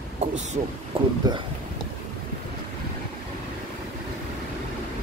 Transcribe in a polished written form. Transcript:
Kosokoude.